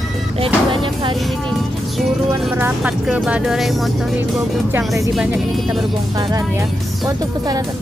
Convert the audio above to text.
Ready banyak hari ini. Buruan merapat ke Badoreng Motor Rimbo Bujang. Ready banyak ini kita berbongkaran ya. Untuk persyaratan.